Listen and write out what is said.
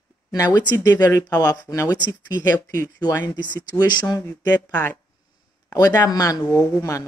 Na wetin dey very powerful, na wetin fit help you if you are in the situation you get pile, whether man or woman.